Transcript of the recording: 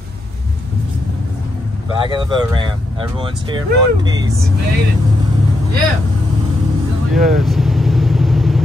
Back at the boat ramp. Everyone's here in one piece. Made it. Yeah. Yes.